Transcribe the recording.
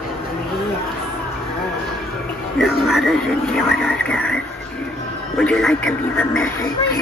Your mother's in here with us, Garrett. Would you like to leave a message?